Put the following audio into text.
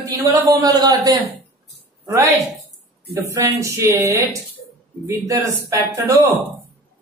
तीन वाला फॉर्मूला लगा देते हैं, right. Differentiate with respect to।